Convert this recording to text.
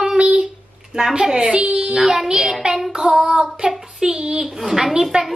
มี น้ำ เป๊ปซี่อันนี้เป็นโค้กเป๊ปซี่อันนี้เป็น